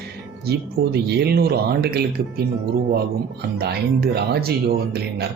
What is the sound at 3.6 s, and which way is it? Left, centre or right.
Speech, right.